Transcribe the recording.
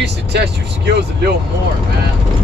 You should test your skills a little more, man.